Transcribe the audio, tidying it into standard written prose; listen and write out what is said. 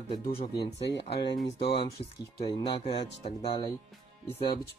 Dużo więcej, ale nie zdołałem wszystkich tutaj nagrać i tak dalej i zrobić.